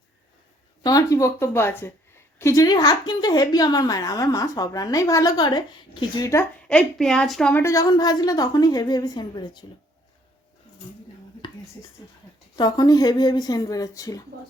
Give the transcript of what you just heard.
তোমার কি বক্তব্য আছে? খিচুড়ির হাত কিন্তু হেভি আমার মায়ের। আমার মা সব রান্নাই ভালো করে। খিচুড়িটা এই পেঁয়াজ টমেটো যখন ভাজলো তখনই হেভি হেভি সেন্ট বেরোচ্ছিল, তখনই হেভি হেভি সেন্ট বেরোচ্ছিল।